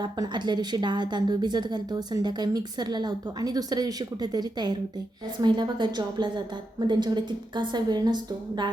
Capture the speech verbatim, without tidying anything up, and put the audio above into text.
आपण आदल्या दिवशी डाळ तांदूळ भिजत घालतो, संध्याकाळी मिक्सरला लावतो आणि दुसऱ्या दिवशी कुठेतरी तयार होते. त्याच महिला बघा जॉबला जातात, मग त्यांच्याकडे तितकासा वेळ नसतो डाळ.